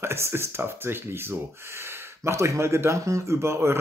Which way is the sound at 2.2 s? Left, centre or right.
Right.